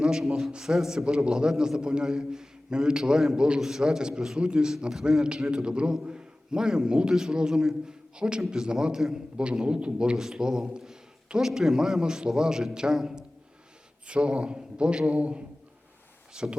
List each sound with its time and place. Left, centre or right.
0.0 s a man's voice: centre
14.1 s speech: right